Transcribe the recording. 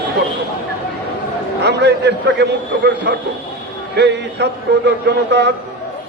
আমরা এই দেশটাকে মুক্ত করে ছাড়ব। সেই ছাত্র জনতার।